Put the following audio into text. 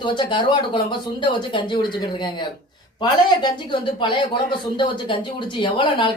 வச்ச கருவாடு குழம்ப சுண்ட வச்சு கஞ்சி குடிச்சுக்கிட்டு இருக்காங்க. பழைய கஞ்சிக்கு வந்து பழைய குழம்ப சுண்ட வச்சு கஞ்சி குடிச்சு எவ்வளவு நாள்.